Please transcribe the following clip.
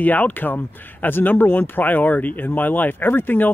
The outcome as a number one priority in my life. Everything else